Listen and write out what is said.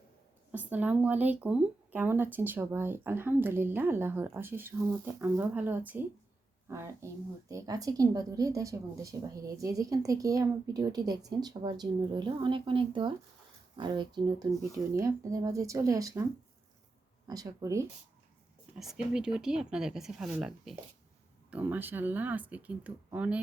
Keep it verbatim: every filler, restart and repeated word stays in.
আসসালামু আলাইকুম, কেমন আছেন সবাই? আলহামদুলিল্লাহ, আল্লাহর অশেষ রহমতে আমরাও ভালো আছি। আর এই মুহূর্তে কাছে কিংবা দূরে, দেশ এবং দেশের বাহিরে যে যেখান থেকে আমার ভিডিওটি দেখছেন সবার জন্য রইল অনেক অনেক দোয়া। আরও একটি নতুন ভিডিও নিয়ে আপনাদের মাঝে চলে আসলাম। আশা করি আজকের ভিডিওটি আপনাদের কাছে ভালো লাগবে। তো মাশাআল্লাহ, আজকে কিন্তু অনেক।